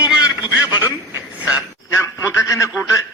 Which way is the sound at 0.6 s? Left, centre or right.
Right.